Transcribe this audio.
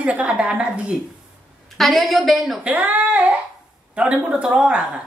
Kana ndanathiĩ. Arĩ o nyũmba ĩno. Tondũ nĩ mũndũ tũroraga.